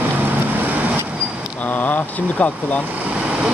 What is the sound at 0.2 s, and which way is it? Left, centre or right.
Vehicle, right.